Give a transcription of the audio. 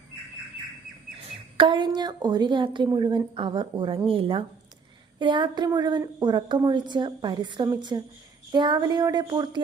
കഴിഞ്ഞ ഒരു രാത്രി മുഴുവൻ അവർ ഉറങ്ങിയില്ല. രാത്രി മുഴുവൻ ഉറക്കമൊഴിച്ച് പരിശ്രമിച്ച് രാവിലെയോടെ.